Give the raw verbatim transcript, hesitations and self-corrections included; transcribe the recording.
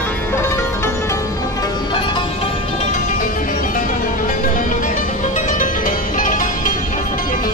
(no speech)